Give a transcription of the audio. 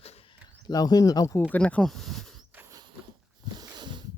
เราขึ้นเราภูกันนะครับ